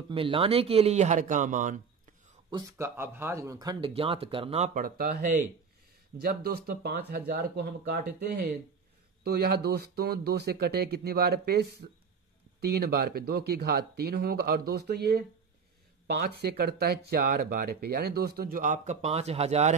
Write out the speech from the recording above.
में लाने के लिए हर का मान उसका अभाज्य गुणनखंड ज्ञात करना पड़ता है। जब दोस्तों 5000 को हम काटते हैं तो यह दोस्तों 2 से कटे कितनी बार पे, 3 बार पे, 2 की घात 3 होगा। और दोस्तों ये 5 से कटता है 4 बार पे, यानी दोस्तों जो आपका 5000।